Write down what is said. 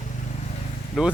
ดู